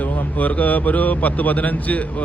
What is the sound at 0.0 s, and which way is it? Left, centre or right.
Speech, left.